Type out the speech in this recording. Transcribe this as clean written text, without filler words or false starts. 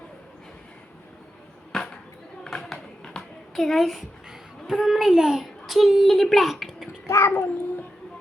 Okay guys, ഇപ്പം നമ്മളില്ലേ ചില്ലിൽ black എടുത്ത് കൊടുക്കാൻ പോണു.